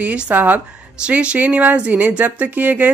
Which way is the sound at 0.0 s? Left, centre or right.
Centre.